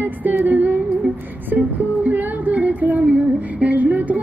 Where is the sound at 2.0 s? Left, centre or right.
Right.